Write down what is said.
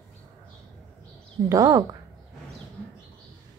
Dog.